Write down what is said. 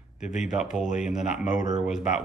The V-belt pulley, and then that motor was about